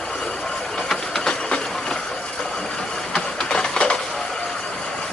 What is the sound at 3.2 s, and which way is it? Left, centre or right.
Printer, centre.